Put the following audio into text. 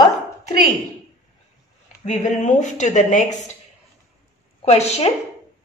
3. We will move to the next question.